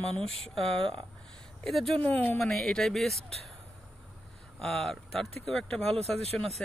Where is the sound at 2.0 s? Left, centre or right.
Left.